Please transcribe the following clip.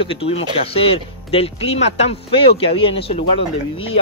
Que tuvimos que hacer, del clima tan feo que había en ese lugar donde vivía.